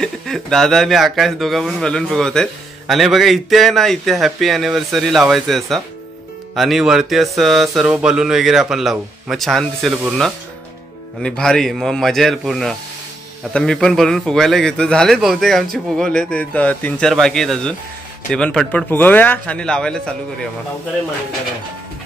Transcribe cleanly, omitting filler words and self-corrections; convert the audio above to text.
दादा आणि आकाश दोघं पण बलून फुगवत आहेत. आणि बघा इथे आहे ना, इथे हॅपी अॅनिव्हर्सरी लावायचं आहे असं, आणि वरती असं सर्व बलून वगैरे आपण लावू, मग छान दिसेल पूर्ण आणि भारी, मग मजा येईल पूर्ण. आता मी पण बलून फुगवायला घेतो. झाले बहुतेक आमचे फुगवले ते, 3-4 बाकी आहेत अजून, ते पण पटपट फुगवूया आणि लावायला चालू करूया मग. लवकर.